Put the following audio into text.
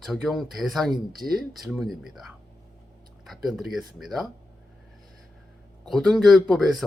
적용 대상인지 질문입니다. 답변 드리겠습니다. 고등교육법에서